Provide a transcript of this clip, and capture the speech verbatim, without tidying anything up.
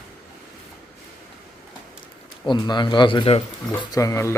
ഒന്നാം ക്ലാസ്സിലെ പുസ്തകങ്ങളുടെ.